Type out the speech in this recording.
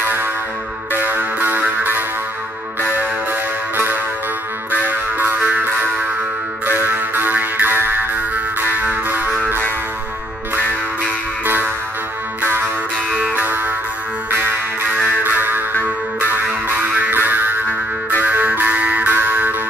(no speech)